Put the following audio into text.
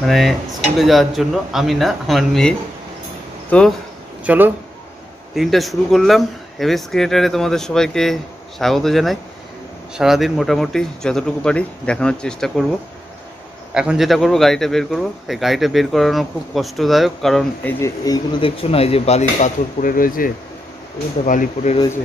মানে স্কুলে যাওয়ার জন্য, আমি না, আমার মেয়ে। তো চলো দিনটা শুরু করলাম। এমএস ক্রিয়েটারে তোমাদের সবাইকে স্বাগত জানাই। সারাদিন মোটামুটি যতটুকু পারি দেখানোর চেষ্টা করব। এখন যেটা করব, গাড়িটা বের করব। এই গাড়িটা বের করানো খুব কষ্টদায়ক, কারণ এই যে এইগুলো দেখছো না, এই যে বালি পাথর পড়ে রয়েছে, এগুলো বালি পড়ে রয়েছে।